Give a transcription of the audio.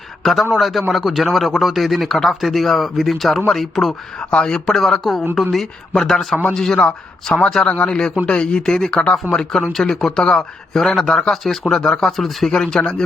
గతంలోనైతే మనకు జనవరి 1వ తేదీని కట్ ఆఫ్ తేదీగా విధించారు. మరి ఇప్పుడు ఎప్పటి వరకు ఉంటుంది, మరి దానికి సంబంధించిన సమాచారం కానీ లేకుంటే ఈ తేదీ కట్ ఆఫ్ మరి ఇక్కడ నుంచి వెళ్ళి కొత్తగా ఎవరైనా దరఖాస్తు చేసుకుంటే దరఖాస్తులు స్వీకరించండి అని.